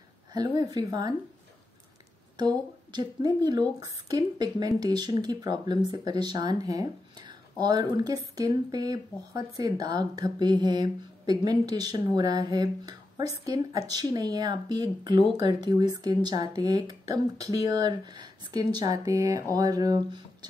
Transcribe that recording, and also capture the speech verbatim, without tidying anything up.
Hello everyone, तो जितने भी लोग स्किन पिगमेंटेशन की प्रॉब्लम से परेशान हैं और उनके स्किन पे बहुत से दाग धब्बे हैं, पिगमेंटेशन हो रहा है और स्किन अच्छी नहीं है, आप भी एक ग्लो करती हुई स्किन चाहते हैं, एकदम क्लियर स्किन चाहते हैं और।